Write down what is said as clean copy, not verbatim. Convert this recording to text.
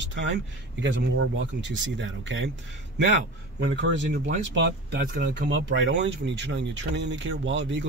Time, you guys are more welcome to see that, okay? Now, when the car is in your blind spot, that's going to come up bright orange. When you turn on your turn indicator while a vehicle